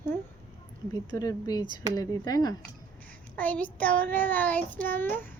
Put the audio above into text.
ভিতরের বীজ ফেলে দিই, তাই না? ওই বীজটা আমরা লাগাইছিলাম না।